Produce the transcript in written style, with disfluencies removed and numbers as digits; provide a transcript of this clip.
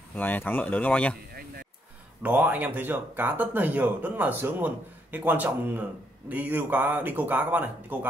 Là thắng lợi lớn các bác nhá. Đó anh em thấy chưa, cá rất là nhiều, rất là sướng luôn. Cái quan trọng đi câu cá các bác này, đi câu cá.